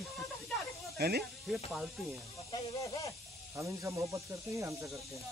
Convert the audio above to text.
है नहीं? ये पालतू हैं, हम इनसे मोहब्बत करते हैं, हमसे करते हैं।